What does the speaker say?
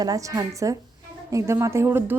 त्याला छानसं एकदम. आता एवढं दूध.